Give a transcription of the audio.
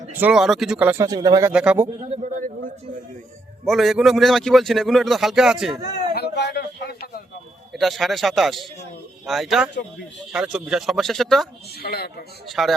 চলো আরো কিছু কালেকশন আছে মিনা ভাইয়ের কাছে দেখাবো। বলো এগুলো মিনা ভাই কি বলছেন? এগুলো এটা তো হালকা আছে, এটা 27.5, আর এটা 24.5, আর সবার শেষেরটা সাড়ে।